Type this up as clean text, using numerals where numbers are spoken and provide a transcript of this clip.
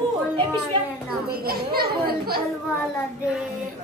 ए पिशव्या. फुल वाला दे.